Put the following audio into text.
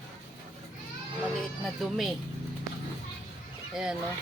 Maliit na dumi. Ayan, no.